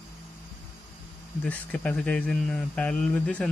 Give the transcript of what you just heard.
This capacitor is in parallel with this, and